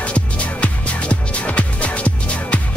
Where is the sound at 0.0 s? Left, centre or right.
Left.